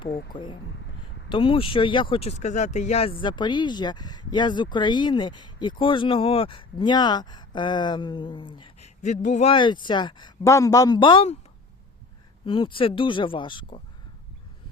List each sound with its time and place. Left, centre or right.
0.1 s speech: left
1.3 s speech: left
12.5 s speech: centre